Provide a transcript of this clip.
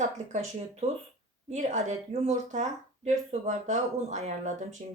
Tatlı kaşığı tuz, 1 adet yumurta, 4 su bardağı un ayarladım şimdi.